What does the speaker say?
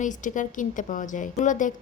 Sticker কিনতে পাওয়া যায়। এগুলো দেখতে।